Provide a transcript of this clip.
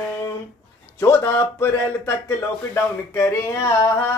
14 अप्रैल तक लॉकडाउन करेआ।